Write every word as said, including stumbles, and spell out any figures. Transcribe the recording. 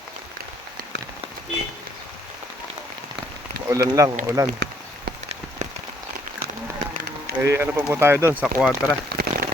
Maulan lang, maulan. Eh, ano pa po tayo doon sa Quadra.